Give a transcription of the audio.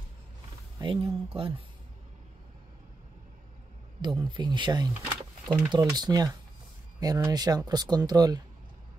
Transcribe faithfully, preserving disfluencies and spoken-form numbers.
Ayun yung kuan. Dongfeng Shine. Controls niya. Meron na siyang cruise control.